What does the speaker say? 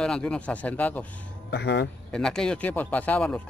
Eran de unos hacendados. Ajá. En aquellos tiempos pasaban los